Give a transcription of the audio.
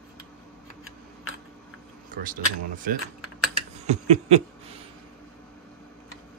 Of course, it doesn't want to fit.